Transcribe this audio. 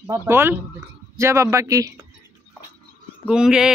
बोल जय बाबा की। गूंगे।